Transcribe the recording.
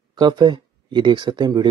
Cup है, ये देख सकते हैं। वीडियो।